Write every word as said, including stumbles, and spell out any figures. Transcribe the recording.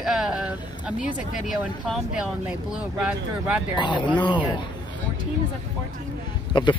Uh, a music video in Palmdale, and they blew a rod through a rod bearing. Oh, no. The, uh, fourteen, is that the fourteen? Of the